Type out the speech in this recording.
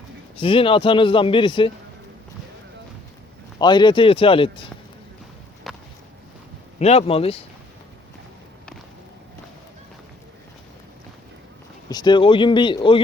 Sizin atanızdan birisi ahirete irtihal etti. Ne yapmalıyız? İşte o gün.